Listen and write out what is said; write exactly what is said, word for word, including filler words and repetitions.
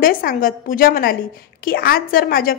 पुढे सांगत पूजा म्हणाली की आज जर माझ्या.